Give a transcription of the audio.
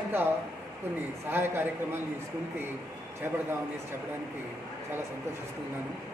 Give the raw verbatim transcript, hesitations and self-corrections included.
ఇంకా కొన్ని సహాయ కార్యక్రమాలు ఈ స్కూల్కి చేపడదామనేసి చెప్పడానికి చాలా సంతోషిస్తున్నాను.